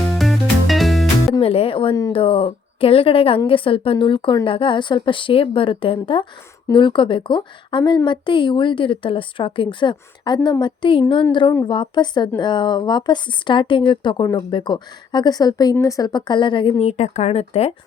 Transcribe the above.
ಆದಮೇಲೆ ಒಂದು ಕೆಳಗಡೆಗೆ ಹಂಗೆ ಸ್ವಲ್ಪ ನುಲ್ಕೊಂಡಾಗ ಸ್ವಲ್ಪ ಶೇಪ್ ಬರುತ್ತೆ ಅಂತ ನುಲ್ಕೋಬೇಕು. ಆಮೇಲೆ ಮತ್ತೆ ಈ ಉಳಿದಿರುತ್ತಲ್ಲ ಸ್ಟಾಕಿಂಗ್ಸ್, ಅದನ್ನ ಮತ್ತೆ ಇನ್ನೊಂದು ರೌಂಡ್ ವಾಪಸ್ ಅದನ್ನ ವಾಪಸ್ ಸ್ಟಾರ್ಟಿಂಗಿಗೆ ತೊಗೊಂಡೋಗಬೇಕು. ಆಗ ಸ್ವಲ್ಪ ಇನ್ನೂ ಸ್ವಲ್ಪ ಕಲರಾಗಿ ನೀಟಾಗಿ ಕಾಣುತ್ತೆ.